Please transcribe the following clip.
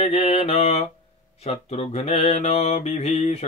वेगेन शत्रुघ्नेन।